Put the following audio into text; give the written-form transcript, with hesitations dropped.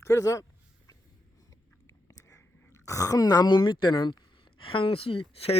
그래서 큰 나무 밑에는 항시 새.